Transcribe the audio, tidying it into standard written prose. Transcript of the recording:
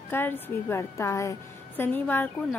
कर्ज भी बढ़ता है। शनिवार को।